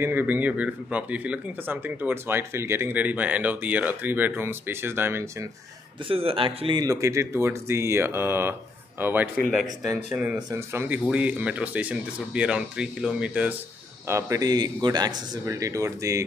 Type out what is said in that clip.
Again, we bring you a beautiful property. If you're looking for something towards Whitefield, getting ready by end of the year, a 3-bedroom, spacious dimension. This is actually located towards the Whitefield extension, in the sense from the Hoodi metro station. This would be around 3 kilometers. Pretty good accessibility towards the